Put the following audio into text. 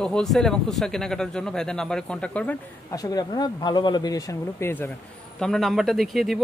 তো হোলসেল এবং খুচরা কেনাকাটার জন্য ভাইদের নাম্বারে কন্ট্যাক্ট করবেন। আশা করি আপনারা ভালো ভালো ভেরিয়েশনগুলো পেয়ে যাবেন। তো আমরা নাম্বারটা দেখিয়ে দিব।